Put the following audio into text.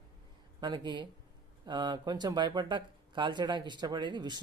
మనకి కొంచెం భయపడ్డా కాల్చడానికి ఇష్టపడేది విష్ణు.